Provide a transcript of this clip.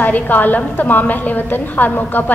का आलम तमाम अहले वतन हर मौका पर।